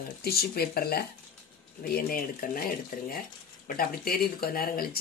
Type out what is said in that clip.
Tissue பேப்பரில் இந்த எண்ணெய் எடுக்கணும்னா எடுத்துருங்க. பட் அப்படி தெரியுது கொஞ்ச நேரம் கழிச்சு.